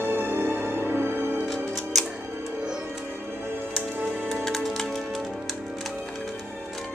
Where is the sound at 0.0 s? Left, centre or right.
Right.